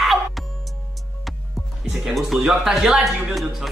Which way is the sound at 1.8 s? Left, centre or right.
Centre.